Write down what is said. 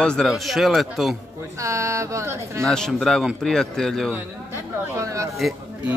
Pozdrav Šeletu, našem dragom prijatelju. I.